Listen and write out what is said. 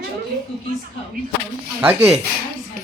खा की.